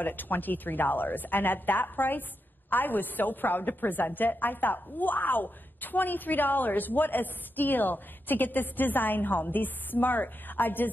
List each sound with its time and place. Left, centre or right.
0.0 s a woman's voice: left